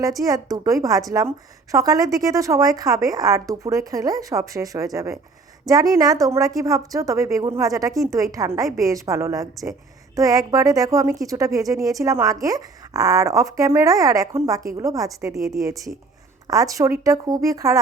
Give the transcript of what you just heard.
ফেলেছি আর দুটোই ভাজলাম। সকালের দিকে তো সবাই খাবে, আর দুপুরে খেলে সব শেষ হয়ে যাবে। জানি না তোমরা কি ভাবছো, তবে বেগুন ভাজাটা কিন্তু এই ঠান্ডায় বেশ ভালো লাগছে। তো একবারে দেখো আমি কিছুটা ভেজে নিয়েছিলাম আগে আর অফ ক্যামেরায়, আর এখন বাকিগুলো ভাজতে দিয়ে দিয়েছি। আজ শরীরটা খুবই খারাপ।